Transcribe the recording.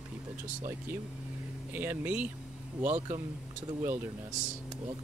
People just like you and me. Welcome to the wilderness. Welcome.